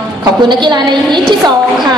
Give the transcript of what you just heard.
ขอบคุณนักกีฬาในฮีทที่ 2 ค่ะ